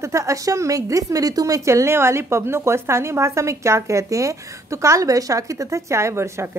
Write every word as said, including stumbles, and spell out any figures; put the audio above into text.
तथा असम में ग्रीष्म ऋतु में चलने वाली पवनों को स्थानीय भाषा में क्या कहते हैं? तो काल वैशाखी तथा चाय वर्षा कहते हैं।